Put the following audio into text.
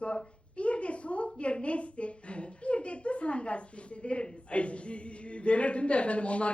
Bir de soğuk bir Nesti, bir de The Sun gazetesi verir misiniz? Ay, verirdim de efendim, onlar.